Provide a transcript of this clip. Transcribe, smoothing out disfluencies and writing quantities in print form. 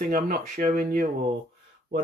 I'm not showing you or